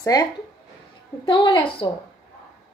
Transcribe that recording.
Certo? Então, olha só.